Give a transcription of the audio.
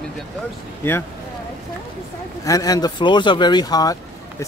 They're thirsty. Yeah. And the floors are very hot.